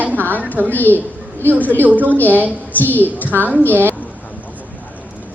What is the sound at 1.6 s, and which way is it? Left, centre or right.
A woman's voice, left.